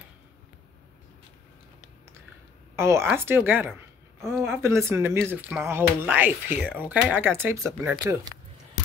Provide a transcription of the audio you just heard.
Oh, I still got them. Oh, I've been listening to music for my whole life here, okay? I got tapes up in there too.